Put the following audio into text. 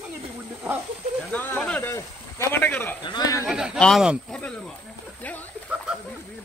ആ.